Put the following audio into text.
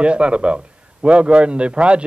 What's that about? Well, Gordon, the project